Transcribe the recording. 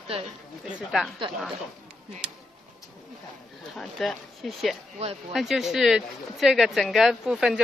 对。不知道。对。好的，谢谢。不会不会。那就是这个整个部分就。